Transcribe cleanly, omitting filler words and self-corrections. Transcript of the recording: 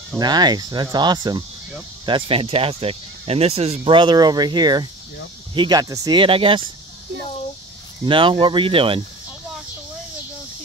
Nice. That's awesome. Yep. That's fantastic. And this is brother over here. Yep. He got to see it, I guess? No. No? What were you doing? I walked away to go see.